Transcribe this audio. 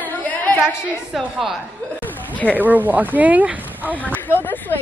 It's actually so hot. Okay, we're walking. Oh my, go this way.